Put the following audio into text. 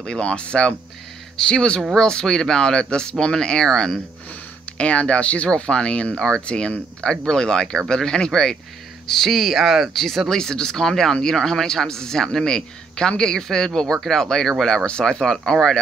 Lost. So she was real sweet about it, this woman, Erin, and she's real funny and artsy, and I really like her. But at any rate, she said, Lisa, just calm down. You don't know how many times this has happened to me. Come get your food. We'll work it out later, whatever. So I thought, all right,